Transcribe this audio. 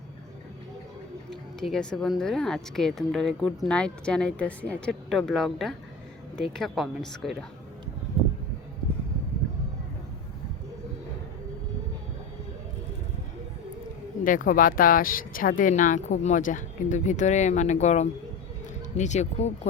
ঠিক আছে বন্ধুরা, আজকে তোমরা গুড নাইট জানাইতেছি। ছোট্ট ব্লগটা দেখে কমেন্টস করো। দেখো বাতাস ছাদে না খুব মজা, কিন্তু ভিতরে মানে গরম, নিচে খুব।